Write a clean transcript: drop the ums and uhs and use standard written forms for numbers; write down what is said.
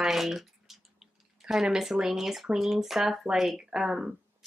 My kind of miscellaneous cleaning stuff, like